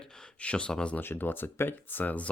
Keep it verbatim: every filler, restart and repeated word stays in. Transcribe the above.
Що саме значить двадцять п'ять? Це.